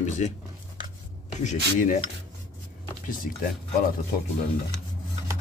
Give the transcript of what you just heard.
Bizi şu şekilde yine pislikten, balata tortularından.